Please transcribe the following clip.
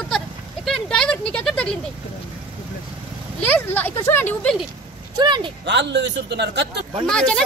ఎక్కడ డ్రైవర్ నీకు ఎక్కడ తగిలింది? లేదు, ఇక్కడ చూడండి, ఉబ్బింది చూడండి. రాళ్ళు విసురుతున్నారు, కత్తు. మా జన.